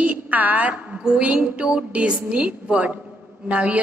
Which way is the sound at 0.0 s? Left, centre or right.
Centre.